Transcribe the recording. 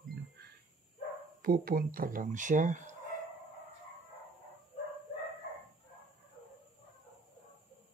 Pupunta lang siya.